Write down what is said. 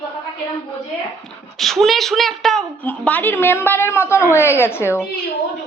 শুনে শুনে একটা বাড়ির মেম্বারের মতন হয়ে গেছে ও।